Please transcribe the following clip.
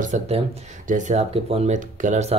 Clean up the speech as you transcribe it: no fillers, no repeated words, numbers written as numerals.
सकते हैं। जैसे आपके फ़ोन में कलर्स।